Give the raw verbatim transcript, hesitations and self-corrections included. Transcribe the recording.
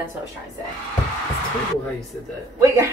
That's what I was trying to say. It's terrible how you said that. Wait.